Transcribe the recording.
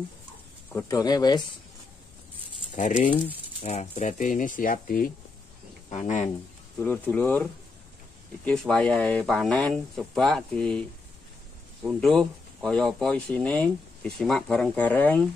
Godhonge wis garing. Nah, berarti ini siap dipanen. Dulur-dulur, iki wayahe panen, coba diunduh kaya apa isine, disimak bareng-bareng.